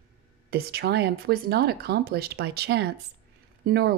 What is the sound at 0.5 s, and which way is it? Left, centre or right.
A woman's voice, right.